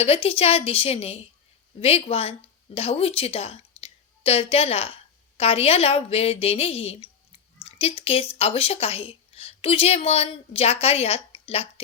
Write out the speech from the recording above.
प्रगतीच्या दिशेने वेगवान धावू इच्छिता तर त्याला कार्याला वेळ देणेही तितकेच आवश्यक आहे. तुझे मन ज्या कार्यात लागते.